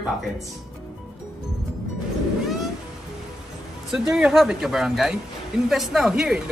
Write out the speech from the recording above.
Pockets. So there you have it, Kabarangay. Invest now here in